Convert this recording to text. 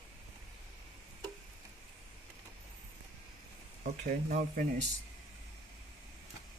Okay, now finish.